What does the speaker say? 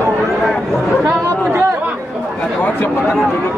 Siap makan dulu.